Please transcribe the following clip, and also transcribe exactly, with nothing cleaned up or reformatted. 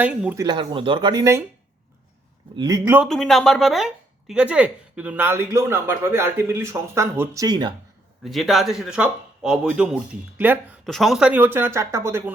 নাই, মূর্তি লেখার কোনো দরকারই নেই। লিখলেও তুমি নাম্বার পাবে, ঠিক আছে, কিন্তু না লিখলেও নাম্বার পাবে। আলটিমেটলি সংস্থান হচ্ছেই না, যেটা আছে সেটা সব অবৈধ মূর্তি। ক্লিয়ার? তো সংস্থানই হচ্ছে না, চারটা পদে কোনো।